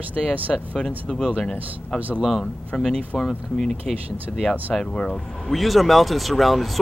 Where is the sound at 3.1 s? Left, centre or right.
Centre.